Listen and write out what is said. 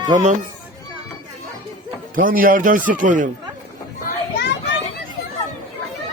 Tamam. Tam yerden sık oynayalım.